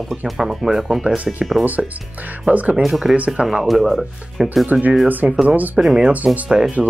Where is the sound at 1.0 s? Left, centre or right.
Right.